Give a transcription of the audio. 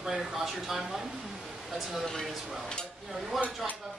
Right across your timeline. That's another way as well. But you want to drive up.